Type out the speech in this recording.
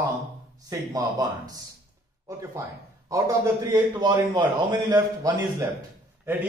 Sigma bonds. Okay, fine. Out of the three, two are involved. How many left? One is left. At